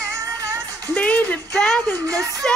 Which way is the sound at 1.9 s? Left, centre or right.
Right.